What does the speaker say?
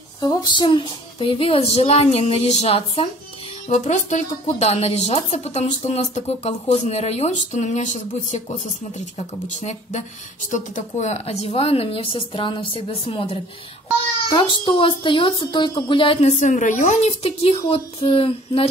В общем, появилось желание наряжаться. Вопрос только, куда наряжаться, потому что у нас такой колхозный район, что на меня сейчас будет все косо смотреть, как обычно. Я когда что-то такое одеваю, на меня все странно всегда смотрят. Так что остается только гулять на своем районе в таких вот нарядах.